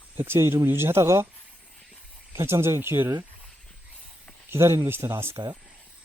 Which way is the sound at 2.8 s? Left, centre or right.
Right.